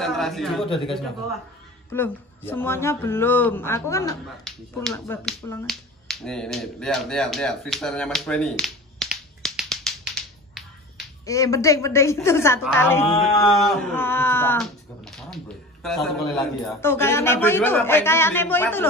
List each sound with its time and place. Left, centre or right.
0.0 s a man's voice: centre
0.7 s a man's voice: centre
1.9 s speech: centre
11.2 s speech: centre